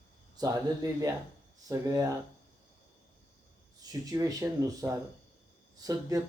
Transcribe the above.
चाललेल्या सगळ्या सिच्युएशननुसार सद्य.